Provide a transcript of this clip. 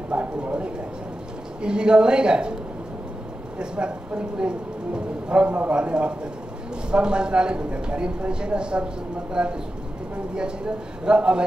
बाटोबाट नै गएछ, इलिगल नै गएछ। त्यसमा पनि कुनै फरक नरहने अवस्था छ। श्रम मन्त्रालयको जानकारी पनि छैन, श्रम मन्त्रालयले स्वीकृति पनि दिएको छैन र।